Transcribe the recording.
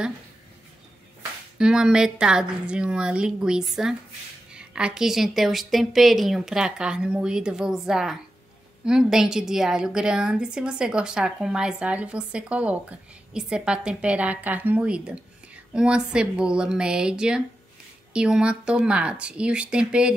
Uma metade de uma linguiça. Aqui, gente, é os temperinhos para carne moída. Vou usar um dente de alho grande. Se você gostar com mais alho, você coloca. Isso é para temperar a carne moída. Uma cebola média e uma tomate. E os temperinhos.